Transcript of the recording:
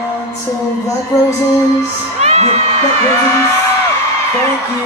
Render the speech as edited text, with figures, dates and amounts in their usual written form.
To Black Roses. Yeah, Black Roses. Thank you.